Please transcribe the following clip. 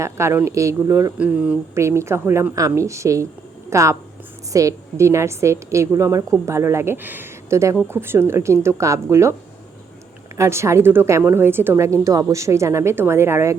কারণ এইগুলোর প্রেমিকা হলাম আমি। সেই cup set, dinner set, এগুলো আমার খুব ভালো লাগে। তো দেখো খুব সুন্দর কিন্তু কাপগুলো। আর শাড়ি দুটো কেমন হয়েছে তোমরা কিন্তু অবশ্যই জানাবে। তোমাদের আরও এক।